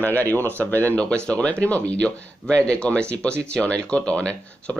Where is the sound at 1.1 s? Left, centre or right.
Centre.